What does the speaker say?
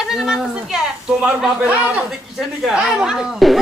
মারতেছেন কে? তোমার বাপের মারতেছে কিসের নিগা?